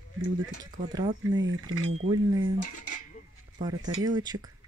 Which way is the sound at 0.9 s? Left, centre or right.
Centre.